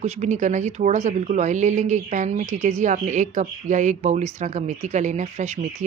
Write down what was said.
कुछ भी नहीं करना जी, थोड़ा सा बिल्कुल ऑयल ले लेंगे एक पैन में, ठीक है जी। आपने 1 कप या 1 बाउल इस तरह का मेथी का लेना है, फ्रेश मेथी।